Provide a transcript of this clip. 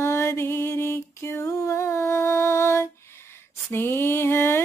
സ്നേഹ.